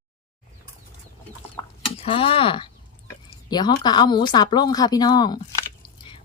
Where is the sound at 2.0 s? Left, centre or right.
Centre.